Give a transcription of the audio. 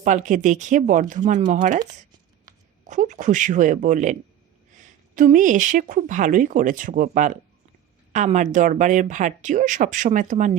গোপালকে দেখে বর্ধমান মহারাজ খুব খুশি হয়ে বললেন, তুমি এসে খুব ভালোই করেছো গোপাল। আমার দরবারের ভারটিও সবসময় তোমার।